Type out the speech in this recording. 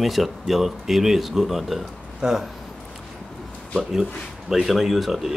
Means your area is good, not the. But you cannot use the.